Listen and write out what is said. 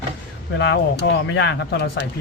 เวลาออกก็ไม่ยากครับถ้าเราใส่ผิด